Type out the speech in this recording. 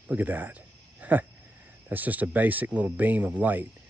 Look at that. That's just a basic little beam of light.